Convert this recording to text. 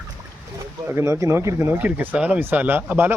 Okay, നോക്കി നോക്കിയിരിക്ക് നോക്കിയിരിക്ക്. സാധനം മിസ്സല്ല. ആ ബല.